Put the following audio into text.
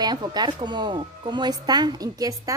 Voy a enfocar cómo está, en qué está.